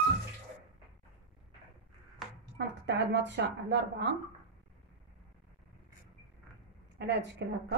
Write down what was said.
غنقطع هاد المطيشه على 4 على هاد الشكل هكا.